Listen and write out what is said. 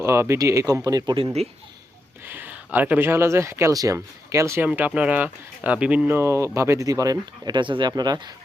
BD এই কোম্পানির protein দিই। আরেকটা বিষয় হলো যে ক্যালসিয়ামটা আপনারা বিভিন্নভাবে দিতে পারেন। এটা হচ্ছে যে আপনারা